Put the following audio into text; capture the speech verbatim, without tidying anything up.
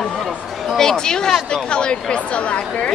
They do have the colored crystal lacquer.